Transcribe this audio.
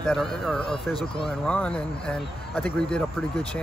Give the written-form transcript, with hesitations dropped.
That are physical and run, and I think we did a pretty good chance.